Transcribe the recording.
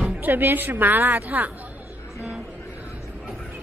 这边是麻辣烫。